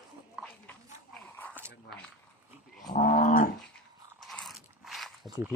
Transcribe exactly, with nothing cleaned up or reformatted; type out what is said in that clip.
อาชีพ